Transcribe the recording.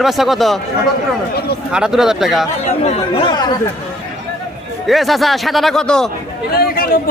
বাচ্চা কত? 78,000 টাকা। এ চাচা, সাদাটা কত?